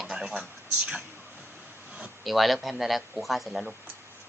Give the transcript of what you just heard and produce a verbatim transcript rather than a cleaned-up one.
กันทุกคน อีไว้เลิกแพมได้แล้ว กูฆ่าเสร็จแล้วลูก